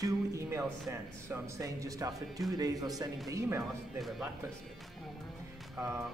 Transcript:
Two emails sent. So I'm saying just after 2 days of sending the emails, they were blacklisted. Oh, wow.